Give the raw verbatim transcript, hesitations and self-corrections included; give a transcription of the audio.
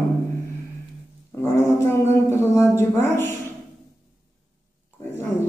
Agora ela tá andando pelo lado de baixo. Coisa